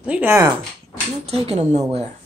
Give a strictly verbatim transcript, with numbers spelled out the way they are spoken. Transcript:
Lay down. I'm not taking them nowhere.